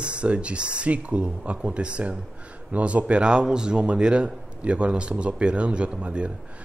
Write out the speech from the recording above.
De ciclo acontecendo. Nós operávamos de uma maneira e agora nós estamos operando de outra maneira.